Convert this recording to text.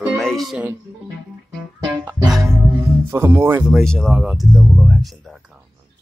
Information. For more information, log on to doubleoaction.com.